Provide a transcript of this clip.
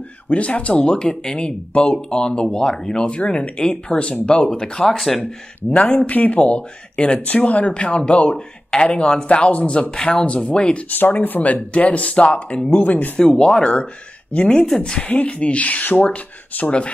We just have to look at any boat on the water. You know, if you're in an 8-person boat with a coxswain, 9 people in a 200-pound boat, adding on thousands of pounds of weight, starting from a dead stop and moving through water, you need to take these short sort of